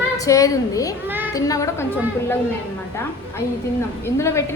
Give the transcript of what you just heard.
చేదు ఉంది, తిన్నా కూడా కొంచెం పుల్లగా ఉన్నాయి అనమాట. అవి తిన్నాం. ఇందులో పెట్టిన.